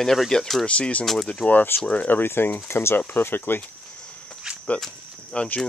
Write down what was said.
I never get through a season with the dwarfs where everything comes out perfectly. But on June